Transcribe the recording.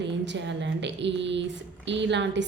ఏం చేయాలంటే ఇలాంటి.